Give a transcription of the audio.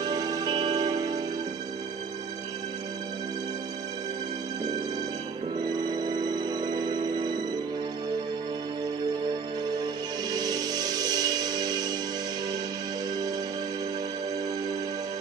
(no speech)